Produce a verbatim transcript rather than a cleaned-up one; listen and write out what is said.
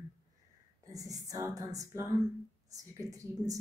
Das ist Satans Plan, dass wir getrieben sind.